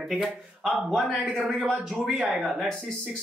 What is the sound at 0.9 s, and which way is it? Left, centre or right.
Speech, centre.